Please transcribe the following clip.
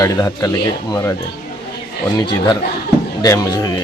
গাড়ি ধাক্কা লেগে মারা যায়, ওর নিচে ধার ড্যামেজ হয়ে।